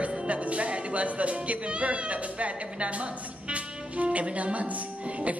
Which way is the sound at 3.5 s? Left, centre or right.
Right.